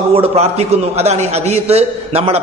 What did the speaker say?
പ്രാർത്ഥിക്കുന്നു. അതാണ് ഈ ഹദീസ് നമ്മളെ.